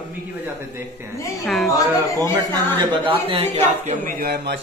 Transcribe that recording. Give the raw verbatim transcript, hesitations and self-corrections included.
अम्मी की वजह से देखते हैं। हाँ। और कमेंट्स में मुझे बताते हैं कि आपकी अम्मी जो है।